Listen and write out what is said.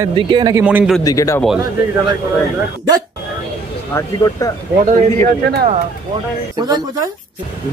দিকে নাকি মনীন্দ্রর দিকে, এটা বল। আরজিকরটা বর্ডার এরিয়া আছে না? কোথায় কোথায়?